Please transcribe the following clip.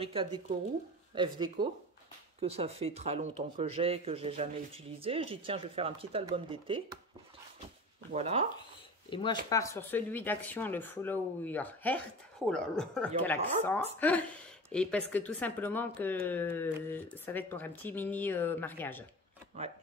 Rika Decorou, FDeco, que ça fait très longtemps que j'ai jamais utilisé. J'y tiens, je vais faire un petit album d'été. Voilà. Et moi, je pars sur celui d'Action, le Follow Your Heart. Oh là là, quel accent. Et parce que tout simplement que ça va être pour un petit mini mariage. Ouais.